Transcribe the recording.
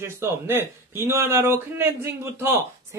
수 없는 비누 하나로 클렌징부터.